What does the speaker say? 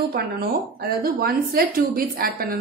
பண்ணணும். அதாவது ஒன்ஸ்ல 2 beads add பண்ணணும்.